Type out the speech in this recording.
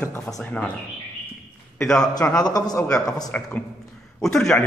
القفص هنا، إذا كان هذا قفص أو غير قفص عندكم، وترجع.